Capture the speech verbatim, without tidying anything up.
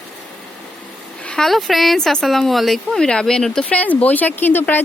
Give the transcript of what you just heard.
Hello friends, আসসালামু আলাইকুম। আমি রাবেয়া নূর। তো ফ্রেন্ডস, বৈশাখ কিন্তু প্রায়।